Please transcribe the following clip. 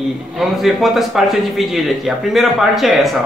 Vamos ver quantas partes eu dividi ele aqui. A primeira parte é essa, ó.